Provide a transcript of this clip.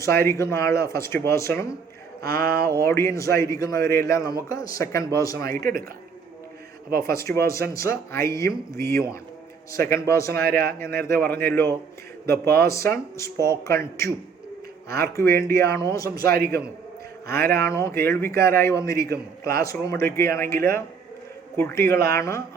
സംസാരിക്കുന്ന ആൾ ഫസ്റ്റ് പേഴ്സണും ആ ഓഡിയൻസായിരിക്കുന്നവരെയെല്ലാം നമുക്ക് സെക്കൻഡ് പേഴ്സണായിട്ട് എടുക്കാം. അപ്പോൾ ഫസ്റ്റ് പേഴ്സൺസ് ഐയും വിയുമാണ്. സെക്കൻഡ് പേഴ്സൺ ആരാ? ഞാൻ നേരത്തെ പറഞ്ഞല്ലോ, the person spoken to. ആർക്ക് വേണ്ടിയാണോ സംസാരിക്കുന്നത്, ആരാണോ കേൾവിക്കാരായി വന്നിരിക്കുന്നത്. ക്ലാസ് റൂം എടുക്കുകയാണെങ്കിൽ കുട്ടികളാണ്.